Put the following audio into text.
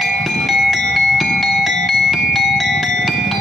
(no speech)